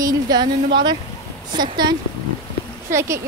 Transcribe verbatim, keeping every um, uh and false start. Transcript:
Kneel down in the water. Sit down. Should I get your